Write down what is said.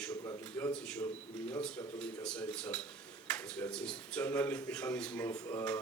Еще продлеваться, еще меняться, которые касаются, так сказать, институциональных механизмов.